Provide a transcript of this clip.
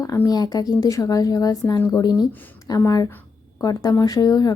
আমি একা কিন্তু সকাল সকাল স্নান করিনি, আমার কর্তামশাইও।